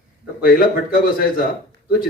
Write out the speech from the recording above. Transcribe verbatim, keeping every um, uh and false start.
तर पहिला फटका बसायचा तो.